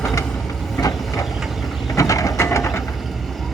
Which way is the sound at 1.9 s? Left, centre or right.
Left.